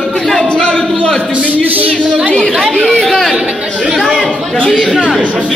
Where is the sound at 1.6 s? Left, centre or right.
Right.